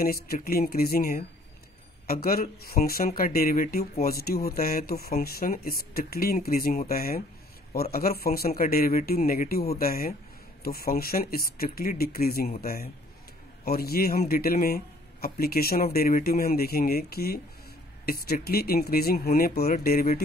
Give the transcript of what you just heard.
Strictly increasing है। अगर function का डेरिवेटिव पॉजिटिव होता है तो function strictly increasing होता है, और अगर फंक्शन का डेरिवेटिव नेगेटिव होता है तो function strictly decreasing होता है। और ये हम डिटेल में application of derivative में हम देखेंगे कि स्ट्रिक्टली इंक्रीजिंग होने पर डेरिवेटिव।